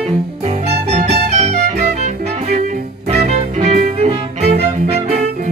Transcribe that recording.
(no speech)